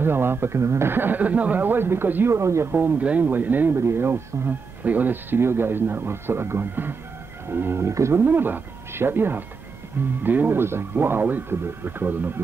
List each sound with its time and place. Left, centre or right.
0.0 s speech: right
2.3 s speech: right
2.7 s speech: right
3.7 s speech: right
7.9 s speech: right
8.2 s speech: right